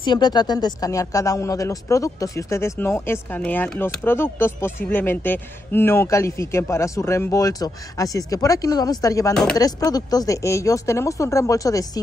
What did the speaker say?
Siempre traten de escanear cada uno de los productos. Si ustedes no escanean los productos, posiblemente no califiquen para su reembolso. Así es que por aquí nos vamos a estar llevando tres productos de ellos. Tenemos un reembolso de